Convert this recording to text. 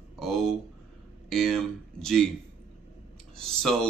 OMG. So